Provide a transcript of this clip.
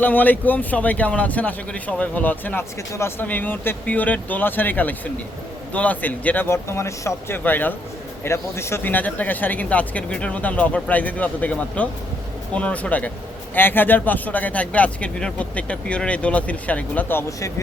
আসসালামু আলাইকুম, সবাই কেমন আছেন? আশা করি সবাই ভালো আছেন। আজকে চলে আসলাম এই মুহূর্তে পিওরের দোলা শাড়ি কালেকশন নিয়ে। দোলা সিল্ক, যেটা বর্তমানে সবচেয়ে ভাইরাল। এটা 2500-3000 টাকা শাড়ি, কিন্তু আজকের ভিডিওর মধ্যে আমরা অফার প্রাইসে দিব আপনাদেরকে মাত্র 1500 টাকায়। 1500 টাকায় থাকবে আজকের ভিডিওর প্রত্যেকটা পিওরের এই দোলা সিল্ক শাড়িগুলো। তো অবশ্যই।